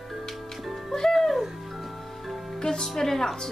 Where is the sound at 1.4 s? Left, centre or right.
Centre.